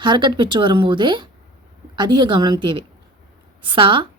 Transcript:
ஹரக்கத் பெற்று வரும்போது அதிக கவனம் தேவை. சா.